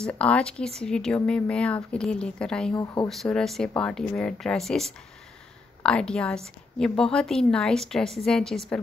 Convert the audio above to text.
आज की इस वीडियो में मैं आपके लिए लेकर आई हूँ खूबसूरत से party wear dresses ideas. ये बहुत ही नाइस ड्रेसेस हैं जिस पर।